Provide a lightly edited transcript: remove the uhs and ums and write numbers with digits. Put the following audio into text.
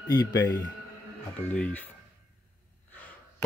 eBay, I believe.